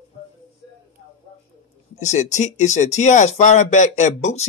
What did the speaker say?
It said T.I. is firing back at Boosie.